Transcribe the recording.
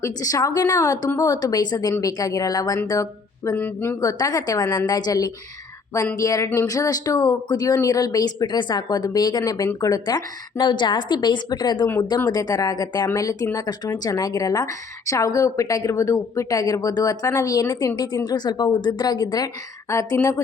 ಇದು ಶಾವಿಗೆನ ತುಂಬ ಹೊತ್ತು ಬೇಯಿಸೋದೇನು ಬೇಕಾಗಿರಲ್ಲ. ಒಂದು ಒಂದು ನಿಮ್ಗೆ ಗೊತ್ತಾಗತ್ತೆ ಒಂದು ಅಂದಾಜಲ್ಲಿ. 1-2 ನಿಮಿಷದಷ್ಟು ಕುದಿಯೋ ನೀರಲ್ಲಿ ಬೇಯಿಸ್ಬಿಟ್ರೆ ಸಾಕು, ಅದು ಬೇಗನೆ ಬೆಂದ್ಕೊಳ್ಳುತ್ತೆ. ನಾವು ಜಾಸ್ತಿ ಬೇಯಿಸ್ಬಿಟ್ರೆ ಅದು ಮುದ್ದೆ ಮುದ್ದೆ ಥರ ಆಗುತ್ತೆ, ಆಮೇಲೆ ತಿನ್ನೋಕೆ ಅಷ್ಟೊಂದು ಚೆನ್ನಾಗಿರಲ್ಲ. ಶಾವಿಗೆ ಉಪ್ಪಿಟ್ಟಾಗಿರ್ಬೋದು, ಉಪ್ಪಿಟ್ಟಾಗಿರ್ಬೋದು, ಅಥವಾ ನಾವು ಏನೇ ತಿಂಡಿ ತಿಂದರೂ ಸ್ವಲ್ಪ ಉದುದ್ರಾಗಿದ್ದರೆ ತಿನ್ನೋಕ್ಕೂ.